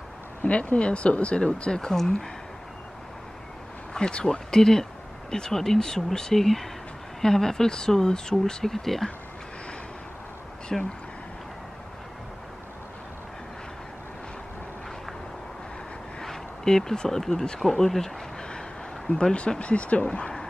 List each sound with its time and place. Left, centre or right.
0.4 s speech: left
0.7 s speech: left
3.9 s speech: left
8.7 s speech: centre
10.7 s speech: centre
16.2 s a sound: centre
17.6 s speech: centre
19.0 s speech: left